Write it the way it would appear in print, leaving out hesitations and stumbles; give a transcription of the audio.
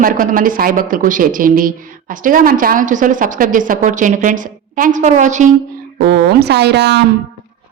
మరికొంతమంది సాయి భక్తులకు షేర్ చేయండి. ఫస్ట్గా మన ఛానల్ చూసే సబ్స్క్రైబ్ చేసి సపోర్ట్ చేయండి friends. Thanks for watching. Om Sairam.